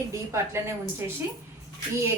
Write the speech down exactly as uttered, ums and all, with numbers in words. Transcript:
Deep అట్లనే ఉంచేసి ఈ.